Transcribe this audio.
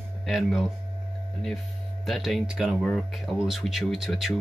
Endmill. And if that ain't gonna work, I will switch over to a 2